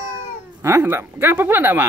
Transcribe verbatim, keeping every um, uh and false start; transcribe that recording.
Hah? Nggak, kenapa pula nggak mau?